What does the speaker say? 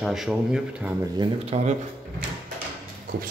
Yaşayış olmayıb, təmir yeni qurtarıb. Kupça.